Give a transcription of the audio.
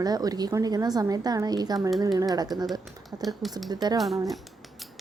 ഒരുക്കിക്കൊണ്ടിരിക്കുന്ന സമയത്താണ് ഈ കമിഴ്ന്ന് വീണ് കിടക്കുന്നത്. അത്ര കുസൃതിത്തരമാണ് അവന്.